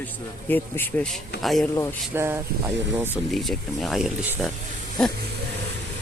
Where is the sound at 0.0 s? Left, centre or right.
Centre.